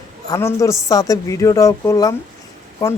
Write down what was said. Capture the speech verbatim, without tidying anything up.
আনন্দের সাথে ভিডিওটাও করলাম।